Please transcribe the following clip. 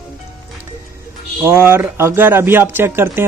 और अगर अभी आप चेक करते हैं।